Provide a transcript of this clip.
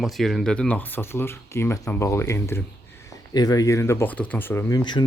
Yerindədir, nağd satılır. Qiymətlə bağlı endirim evə yerində baxdıqdan sonra mümkündür.